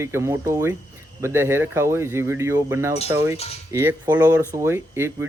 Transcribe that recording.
કે મોટો હોય, બધા હેરખા હોય. જે વિડીયો બનાવતા હોય એ એક ફોલોવર્સ હોય, એક.